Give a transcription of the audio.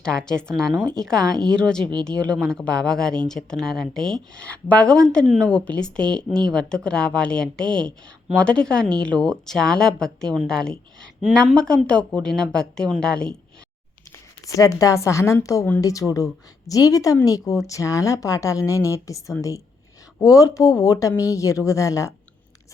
Start చేస్తున్నాను. ఇక ఈరోజు వీడియోలో మనకు బాబాగారు ఏం చెప్తున్నారంటే, భగవంతుని నువ్వు పిలిస్తే నీ వద్దకు రావాలి అంటే మొదటిగా నీలో చాలా భక్తి ఉండాలి. నమ్మకంతో కూడిన భక్తి ఉండాలి. శ్రద్ధ సహనంతో ఉండి చూడు, జీవితం నీకు చాలా పాఠాలనే నేర్పిస్తుంది. ఓర్పు ఓటమి ఎరుగుదల.